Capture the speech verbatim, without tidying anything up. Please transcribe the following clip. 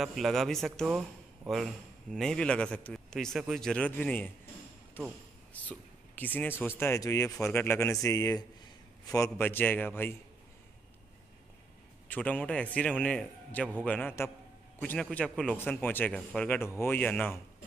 आप लगा भी सकते हो और नहीं भी लगा सकते हो, तो इसका कोई ज़रूरत भी नहीं है। तो किसी ने सोचता है जो ये फोर्क गार्ड लगाने से ये फॉर्क बच जाएगा, भाई छोटा मोटा एक्सीडेंट होने जब होगा ना तब कुछ ना कुछ आपको नुकसान पहुंचेगा, फोर्क गार्ड हो या ना हो।